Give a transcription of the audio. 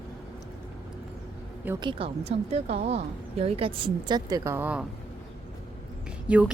여기가 엄청 뜨거워. 여기가 진짜 뜨거워. 여기.